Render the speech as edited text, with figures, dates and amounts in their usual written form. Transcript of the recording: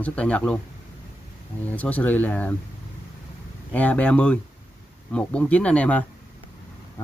Xuất tại Nhật luôn. Số series là E30 149 anh em ha.